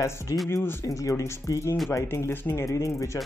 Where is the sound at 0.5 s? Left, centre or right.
Left.